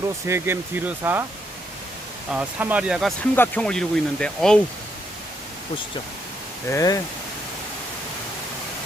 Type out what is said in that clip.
세겜, 디르사, 사마리아가 삼각형을 이루고 있는데, 어우, 보시죠. 예.